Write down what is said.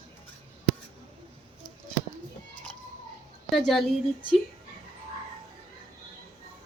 জ্বালিয়ে দিচ্ছি।